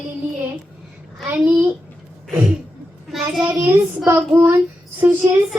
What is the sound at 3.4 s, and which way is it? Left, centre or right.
A child's voice, right.